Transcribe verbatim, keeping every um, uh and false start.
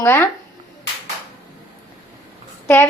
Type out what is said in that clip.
தேவை.